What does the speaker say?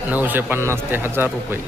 950 ते 1000 रुपये.